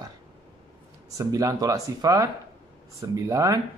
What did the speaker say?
9 tolak sifar, 9.